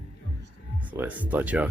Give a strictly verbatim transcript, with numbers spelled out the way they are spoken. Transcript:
Свисточок.